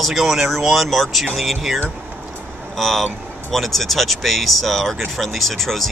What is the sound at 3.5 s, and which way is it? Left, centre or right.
Speech, centre.